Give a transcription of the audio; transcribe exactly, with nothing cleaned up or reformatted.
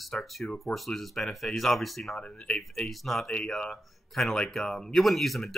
Start to, of course, lose his benefit. He's obviously not a, a he's not a uh, kind of like um, you wouldn't use him in.